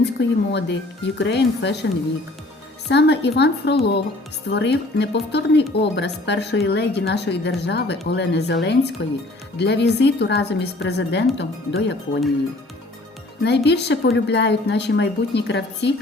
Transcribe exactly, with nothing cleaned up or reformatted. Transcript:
Моди Ukraine Fashion Week. Саме Іван Фролов створив неповторний образ першої леді нашої держави Олени Зеленської для візиту разом із президентом до Японії. Найбільше полюбляють наші майбутні кравці.